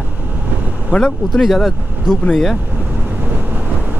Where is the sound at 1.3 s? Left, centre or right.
Centre.